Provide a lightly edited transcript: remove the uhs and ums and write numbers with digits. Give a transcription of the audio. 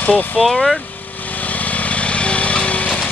Pull forward.